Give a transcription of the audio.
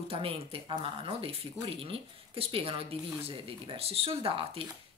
Assolutamente a mano dei figurini che spiegano le divise dei diversi soldati.